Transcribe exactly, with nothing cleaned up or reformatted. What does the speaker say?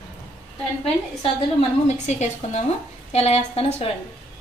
Friend ఈ సద్దలు మనము మిక్సీకి వేసుకుందాము. ఎలా వేస్తానో చూడండి.